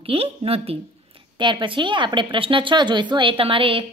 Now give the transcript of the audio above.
નહોતી. ત્યાર પછી આપણે પ્રશ્ન 6 જોઈશું. એ તમારે.